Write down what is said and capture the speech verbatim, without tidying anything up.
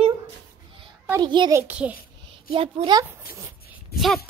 और ये देखिए, यह पूरा छत।